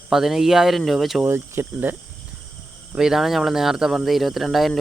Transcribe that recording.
15,000 രൂപ ചോദിച്ചിട്ടുണ്ട്. അപ്പോൾ ഇതാണ് നമ്മൾ നേരത്തെ പറഞ്ഞത് 22,000.